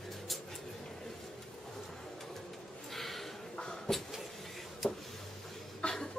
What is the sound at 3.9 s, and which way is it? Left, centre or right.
Vehicle, centre.